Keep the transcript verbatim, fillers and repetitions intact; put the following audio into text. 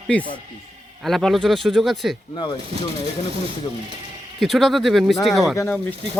Piece. আলাপ আলোচনার সুযোগ আছে? না ভাই, সুযোগ নেই, এখানে কোনো সুযোগ নেই। কিছুটা তো দেবেন মিষ্টি খাবার। না, এখানে মিষ্টি।